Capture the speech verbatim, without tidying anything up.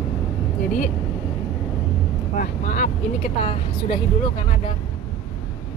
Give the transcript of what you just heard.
Jadi, wah maaf, ini kita sudahi dulu karena ada.